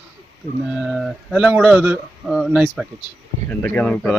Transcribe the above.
പിന്നെ എല്ലാം കൂടെ അത് നൈസ് പാക്കേജ്. എന്തൊക്കെയാണ് നമുക്ക്?